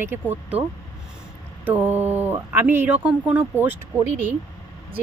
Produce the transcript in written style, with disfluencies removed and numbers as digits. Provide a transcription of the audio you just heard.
অনেকে করতো। তো আমি এইরকম কোনো পোস্ট করিনি।